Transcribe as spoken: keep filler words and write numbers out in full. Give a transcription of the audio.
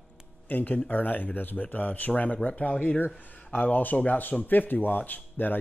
incand or not incandescent, but uh, ceramic reptile heater. I've also got some fifty watts that I